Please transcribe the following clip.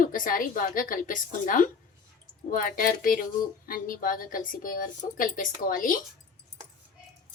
ఒకసారి బాగా కలిపేసుకుందాం. వాటర్, పెరుగు అన్నీ బాగా కలిసిపోయే వరకు కలిపేసుకోవాలి.